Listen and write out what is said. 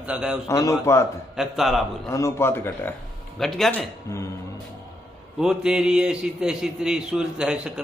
तक है, उसके बाद अनुपात। एक तारा बोला। अनुपात घटा। घट गया ने? वो तेरी ऐसी तैसी, तेरी सूरत है।